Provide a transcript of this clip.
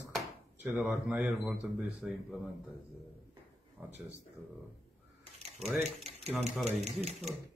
Cei de la CNAIR vor trebui să implementeze acest proiect. Finanțarea există.